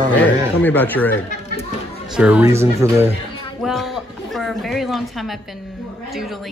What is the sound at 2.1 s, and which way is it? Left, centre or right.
A woman's voice, centre.